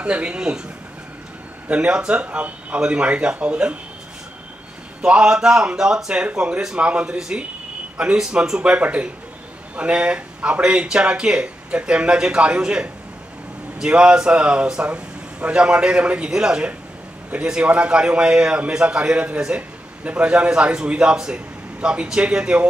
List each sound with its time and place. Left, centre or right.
0.0 s speech: right
1.7 s speech: centre
5.0 s a man's voice: centre